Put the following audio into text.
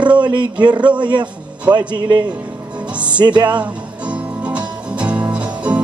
Роли героев вводили себя.